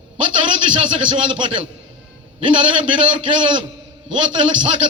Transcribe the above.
ಮತ್ತೆ ಅಭಿವೃದ್ಧಿ ಶಾಸಕ ಶಿವಾನಂದ ಪಾಟೀಲ್. ನಿನ್ನ ಅದಾಗ ಬಿಡೋರು ಕೇಳಿದ್ರು, 35 ಲಕ್ಷ ಸಾಕ.